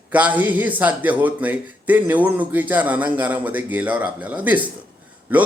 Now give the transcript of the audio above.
काहीही साध्य होत नाही. ते निवडणुकीच्या रणांगणामध्ये गेल्यावर आपल्याला दिसतं.